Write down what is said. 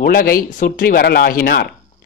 உலகை சுற்றி வரலாகினார்.